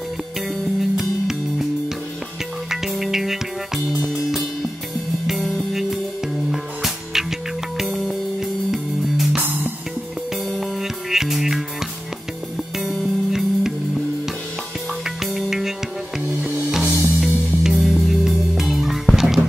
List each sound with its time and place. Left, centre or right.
0.7 s music: centre
2.7 s music: centre
10.5 s music: centre
12.7 s music: centre
15.0 s music: centre
16.8 s music: right
17.2 s music: centre